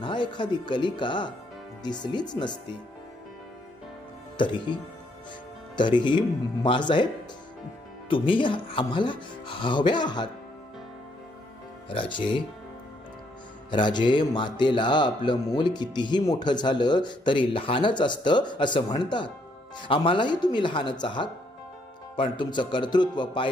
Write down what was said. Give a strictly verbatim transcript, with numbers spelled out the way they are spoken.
एखादी कलिका दिसलीच नसती. तरीही तरीही मासाहेब, तुम्ही आम्हाला हव्या आहात. राजे, राजे, मातेला आपलं मूल कितीही मोठं झालं तरी लहानच असतं असं म्हणतात. आम्हालाही तुम्ही लहानच आहात, पण तुमचं कर्तृत्व पाय.